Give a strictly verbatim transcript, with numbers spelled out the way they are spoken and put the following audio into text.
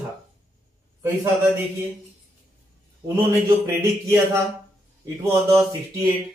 कैसा था देखिए, उन्होंने जो प्रेडिक्ट किया था it was the sixty eight.